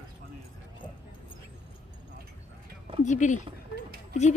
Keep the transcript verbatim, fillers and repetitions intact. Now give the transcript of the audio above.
Иди бери. Иди.